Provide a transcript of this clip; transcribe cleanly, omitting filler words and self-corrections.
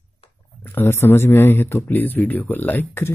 अगर समझ में आए हैं तो प्लीज़ वीडियो को लाइक करें।